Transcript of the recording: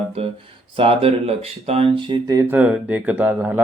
सादर लक्षितांशी तेथ देखता झाला.